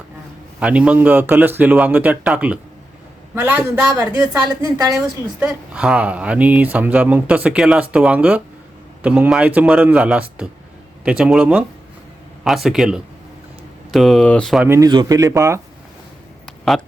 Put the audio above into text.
आणि मग कलसलेलं वांगं त्यात टाकलं. मला अजून 10-12 दिवस चालत नाही तळ्या उचलूस तर. हा, आणि समजा मग तसं केलं असतं वांगं तर मग मायचं मरण झालं असतं, त्याच्यामुळं मग असं केलं. तर स्वामींनी झोपेले पहा.